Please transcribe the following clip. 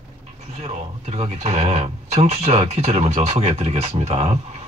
주제로 들어가기 전에 청취자 퀴즈를 먼저 소개해드리겠습니다.